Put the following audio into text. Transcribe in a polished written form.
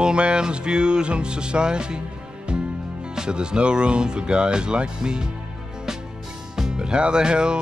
Old man's views on society said there's no room for guys like me. But how the hell